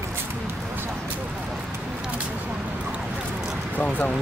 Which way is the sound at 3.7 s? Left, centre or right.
Left.